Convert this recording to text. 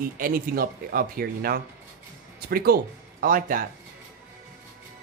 Anything up here, you know? It's pretty cool. I like that.